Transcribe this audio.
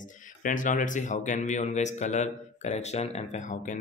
Friends, now let's see how can we on guys color correction and how can